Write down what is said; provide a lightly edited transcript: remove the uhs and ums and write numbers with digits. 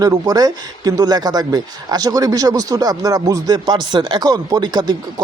উপরে কিন্তু লেখা থাকবে। আশা করি বিষয়বস্তুটা আপনারা বুঝতে পারছেন। এখন পরীক্ষার্থী।